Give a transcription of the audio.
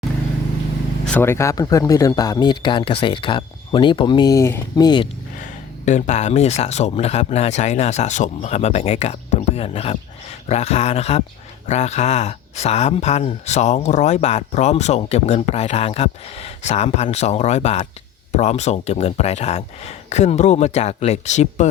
สวัสดีครับเพื่อนๆมีดเดินป่ามีดการเกษตรครับ วันนี้ผมมีมีด เดินป่ามีดสะสมนะครับน่าใช้น่าสะสมครับมาแบ่งให้กับเพื่อนๆนะครับ ราคานะครับ ราคา 3,200 บาท พร้อมส่งเก็บเงินปลายทางครับ 3,200 บาท พร้อมส่งเก็บเงินปลายทาง ขึ้นรูปมาจากเหล็ก chipper